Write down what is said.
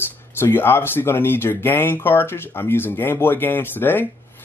So you're obviously going to need your game cartridge. I'm using Game Boy games today.